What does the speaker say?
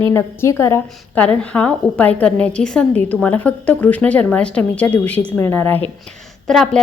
नक्की करा, कारण हा उपाय करण्याची संधी तुम्हाला फक्त कृष्ण जन्माष्टमीच्या दिवशीच मिळणार आहे. तर आपल्या.